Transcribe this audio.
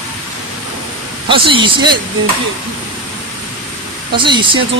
它是以先中。